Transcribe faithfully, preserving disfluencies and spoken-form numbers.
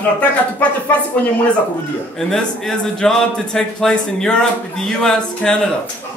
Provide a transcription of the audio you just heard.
Tunataka tupate fasi kwenye mnaweza kurudia. And this is a job to take place in Europe, the U S, Canada.